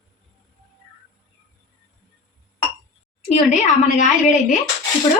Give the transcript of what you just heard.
ఇదిగోండి, మనకి ఆయిల్ వేడైంది. ఇప్పుడు.